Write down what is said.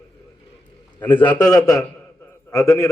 आणि जाता जाता आदरणीय.